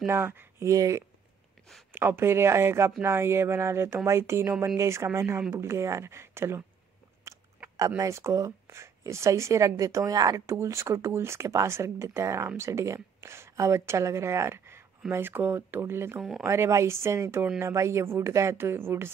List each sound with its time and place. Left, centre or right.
0.1 s speech: right
0.7 s speech: right
1.9 s a woman's voice: right
8.0 s a woman's voice: right
16.2 s speech: centre
16.4 s a woman's voice: right